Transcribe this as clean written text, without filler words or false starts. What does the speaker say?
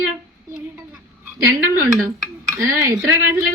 രണ്ടെണ്ണം ഉണ്ടോ? ആ, എത്ര ക്ലാസ്സിലൊക്കെ?